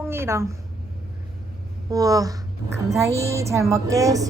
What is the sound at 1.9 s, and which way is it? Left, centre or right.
A woman's voice, centre.